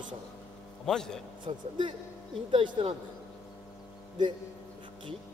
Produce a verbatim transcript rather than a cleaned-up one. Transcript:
したの。あ、マジで？さんじゅっさいで引退して何年で復帰。